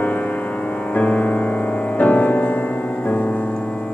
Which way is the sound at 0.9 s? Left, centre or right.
Left.